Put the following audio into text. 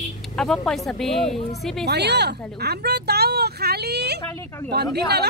अब पैसा बेसी बेसी भयो। हाम्रो दाउ खाली भन्दिन ल।